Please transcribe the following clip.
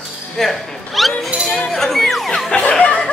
Ya. Aduh.